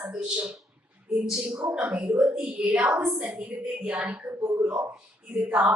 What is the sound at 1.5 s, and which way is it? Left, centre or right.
A woman's voice, right.